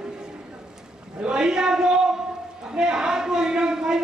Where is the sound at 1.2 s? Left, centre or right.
Right.